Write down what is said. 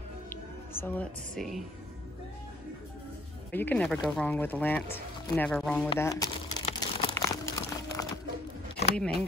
So let's see. You can never go wrong with Lindt. Never wrong with that. Chili mango.